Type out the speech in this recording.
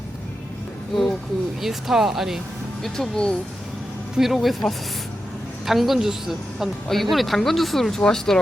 이거 그 인스타 아니 유튜브 브이로그에서 봤었어. 당근 주스. 아, 이분이 당근 주스를 좋아하시더라고.